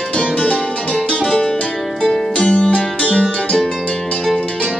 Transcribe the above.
(no speech)